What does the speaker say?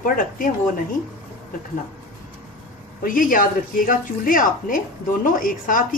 ऊपर रखते हैं वो नहीं रखना। और ये याद रखिएगा, चूल्हे आपने दोनों एक साथ ही।